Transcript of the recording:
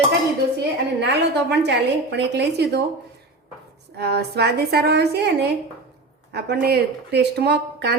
એક જ લીધો છે અને ના લો તો પણ ચાલે, પણ એક લઈશું તો સ્વાદ સારો આવશે અને આપણને ટેસ્ટમાં.